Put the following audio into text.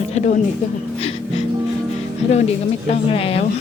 ถ้าโดนอีกก็ไม่ต้องแล้ว